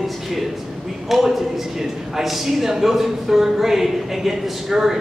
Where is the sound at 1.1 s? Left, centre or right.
Centre.